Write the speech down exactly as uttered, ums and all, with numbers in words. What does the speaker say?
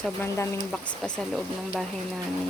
Sobrang daming box pa sa loob ng bahay namin.